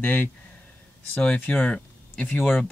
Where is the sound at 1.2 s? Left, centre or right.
Left.